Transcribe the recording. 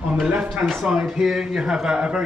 On the left-hand side here, you have a very